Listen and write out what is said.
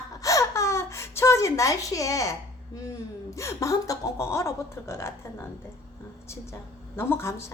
추워진 날씨에 마음도 꽁꽁 얼어붙을 것 같았는데 진짜 너무 감사.